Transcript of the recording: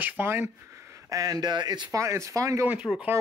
Fine. And it's fine. It's fine going through a car.